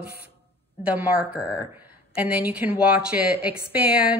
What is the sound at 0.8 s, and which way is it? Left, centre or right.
Speech, centre.